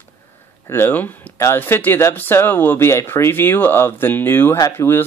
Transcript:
Hello. The 50th episode will be a preview of the new Happy Wheels.